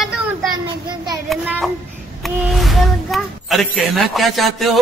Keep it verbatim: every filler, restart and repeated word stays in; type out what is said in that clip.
तो उतारने के कहना। अरे कहना क्या चाहते हो?